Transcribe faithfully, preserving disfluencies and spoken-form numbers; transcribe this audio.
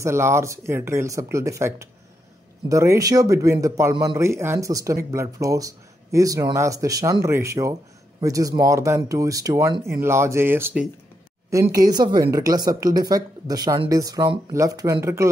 A large atrial septal defect. The ratio between the pulmonary and systemic blood flows is known as the shunt ratio, which is more than two is to one in large A S D. In case of ventricular septal defect, the shunt is from left ventricle.